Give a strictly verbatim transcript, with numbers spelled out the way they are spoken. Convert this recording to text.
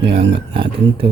Iangat natin to.